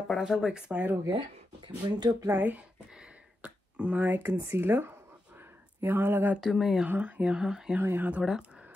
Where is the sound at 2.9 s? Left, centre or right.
Right.